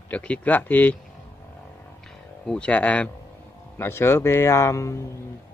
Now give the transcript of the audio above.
Trước khi cưa thì Vũ sẽ nói sơ về.